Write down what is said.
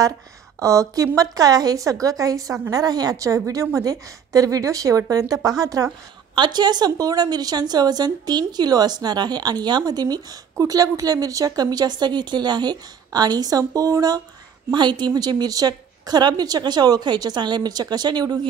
किंमत काय आहे, सगळं काही सांगणार आहे आजच्या व्हिडिओमध्ये. तर व्हिडिओ शेवटपर्यंत पाहत राहा. आजच्या या संपूर्ण मिरच्यांचं वजन 3 किलो असणार आहे आणि यामध्ये मी कुठल्या कुठल्या मिरच्या कमी जास्त घेतलेल्या आहे आणि संपूर्ण माहिती म्हणजे मिरच्या, खराब मिरच्या कशा ओळखायच्या, चांगल्या मिरच्या कशा निवडून.